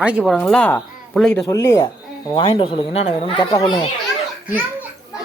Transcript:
அழைக்க போகிறாங்களா? பிள்ளைகிட்ட சொல்லி வாங்கிட்டு வர சொல்லுங்கள். என்னென்ன வேணும்னு கரெக்டாக சொல்லுங்கள்.